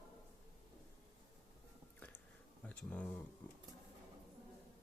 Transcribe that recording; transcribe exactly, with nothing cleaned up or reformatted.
Бачимо.